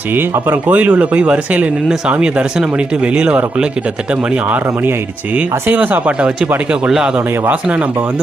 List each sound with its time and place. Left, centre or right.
0.4 s speech: right; by 3.7 s centre
4.4 s a man's voice: right
6.1 s speech: right